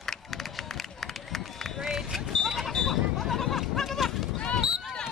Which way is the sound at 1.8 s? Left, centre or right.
Centre.